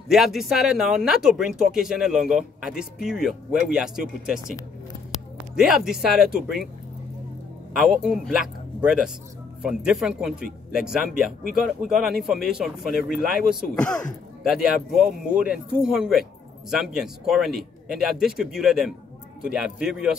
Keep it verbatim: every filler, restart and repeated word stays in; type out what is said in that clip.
They have decided now not to bring Turkish any longer at this period where we are still protesting. They have decided to bring our own black brothers from different countries like Zambia. We got we got an information from a reliable source that they have brought more than two hundred Zambians currently, and they have distributed them to their various.